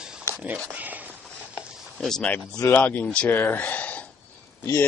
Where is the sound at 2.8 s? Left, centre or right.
Left.